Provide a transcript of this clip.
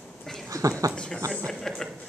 Yeah.